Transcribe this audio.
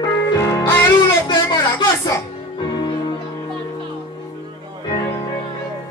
All who love their mother, go sir.